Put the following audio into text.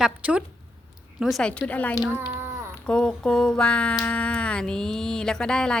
กับชุด หนูใส่ชุดอะไรหนู โกโกวา นี่ แล้วก็ได้อะไร